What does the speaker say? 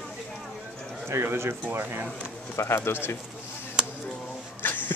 There you go, there's your full art hand, if I have those two.